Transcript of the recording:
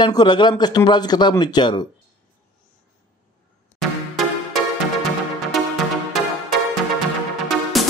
కళ్యాణ్కు రఘురామకృష్ణంరాజు కితాబునిచ్చారు.